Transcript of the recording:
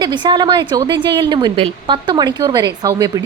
വിശാലമായ ചോദ്യം ചെയ്യലിന് മുൻപിൽ 10 മണിക്കൂർ വരെ സൗമ്യ.